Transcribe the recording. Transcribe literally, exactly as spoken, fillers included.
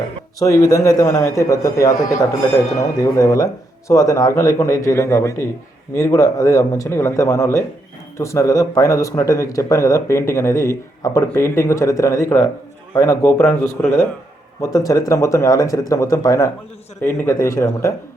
So ఈ విధంగా అయితే మనమైతే ప్రతి ఒక్క యాత్రకి అయితే అటెండ్ అయితే అవుతున్నాము దేవుని దయ వల్ల. సో అతని ఆజ్ఞ లేకుండా ఏం చేయలేము కాబట్టి మీరు కూడా అదే గమనించండి. వీళ్ళంతా మనోళ్ళే. చూస్తున్నారు కదా, పైన చూసుకున్నట్టే మీకు చెప్పాను కదా పెయింటింగ్ అనేది, అప్పుడు పెయింటింగ్ చరిత్ర అనేది ఇక్కడ పైన గోపురాన్ని చూసుకున్నారు కదా, మొత్తం చరిత్ర మొత్తం ఆలయం చరిత్ర మొత్తం పైన పెయింటింగ్ అయితే వేసారనమాట.